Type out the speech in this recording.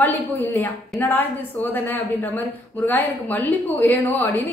மல்லிப்பூ இல்லையா, என்னடா இது சோதனை அப்படின்ற மாதிரி, முருகா எனக்கு மல்லிப்பூ வேணும் அப்படின்னு.